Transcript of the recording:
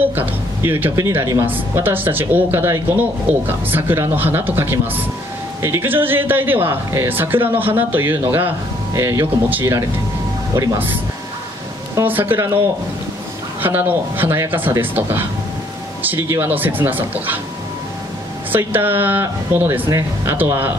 桜花という曲になります。私たち桜花太鼓の桜花、桜の花と書きます。陸上自衛隊では、桜の花というのが、よく用いられております。この桜の花の華やかさですとか、散り際の切なさとか、そういったものですね。あとは。